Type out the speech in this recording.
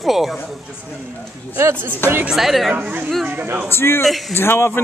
It's pretty exciting. How often